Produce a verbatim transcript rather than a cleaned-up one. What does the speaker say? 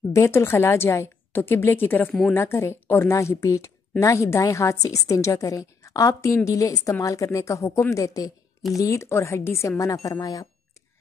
बैतुल खला जाए तो किबले की तरफ मुंह न करे और ना ही पीठ, ना ही दाएं हाथ से इस्तिंजा करें। आप तीन डीले इस्तेमाल करने का हुक्म देते, लीद और हड्डी से मना फरमाया।